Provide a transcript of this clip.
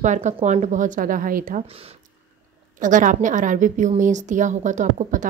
बार का क्वांट बहुत ज़्यादा हाई था। अगर आपने RRB PO mains दिया होगा तो आपको पता।